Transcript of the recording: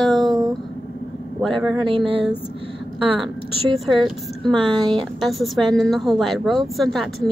Whatever her name is. Truth Hurts, my bestest friend in the whole wide world, sent that to me.